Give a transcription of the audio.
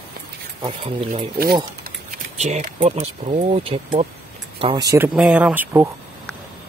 Alhamdulillah. Wah, jackpot Mas Bro, jackpot. Tawes sirip merah Mas Bro.